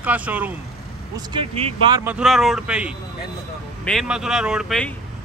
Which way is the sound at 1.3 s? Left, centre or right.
Right.